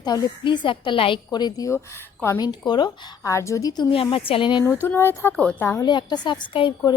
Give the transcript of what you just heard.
তাহলে প্লিজ একটা লাইক করে দিও, কমেন্ট করো। আর যদি তুমি আমার চ্যানেলে নতুন হয়ে থাকো তাহলে একটা সাবস্ক্রাইব করে।